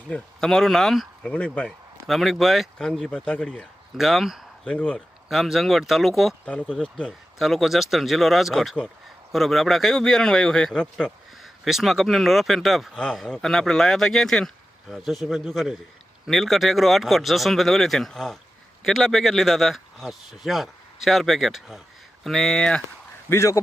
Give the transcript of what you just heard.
તમારું નામ? રમણીકભાઈ. રમણીકભાઈ. કાનજીભાઈ તાગડિયા. ગામ? જંગવડ. ગામ જંગવડ, તાલુકો? તાલુકો જસદણ. તાલુકો જસદણ, જિલ્લો રાજકોટ. રાજકોટ. બરોબર. આપણે કયું બિયારણ વાયું છે? રફટફ. ભીષ્મા કંપનીનું rough and tough. હા. અને આપણે લાયા હતા ક્યાંથી? હા, જસુભાઈ દુકાનેથી. નીલકંઠ એગ્રો આટકોટ, જસવંતભાઈ ઓલીથી. હા. કેટલા પેકેટ લીધા હતા? હા, ચાર. ચાર પેકેટ. હા. અને બીજો.